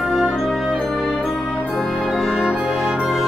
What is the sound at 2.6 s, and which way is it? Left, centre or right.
Music, centre.